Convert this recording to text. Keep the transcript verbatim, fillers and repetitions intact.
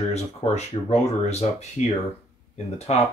Of course, your rotor is up here in the top.